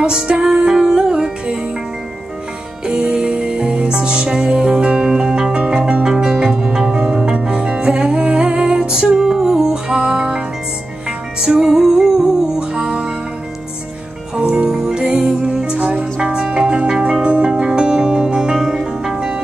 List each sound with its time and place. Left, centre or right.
0.0 s music: centre
2.9 s music: right
12.5 s music: right
14.3 s music: centre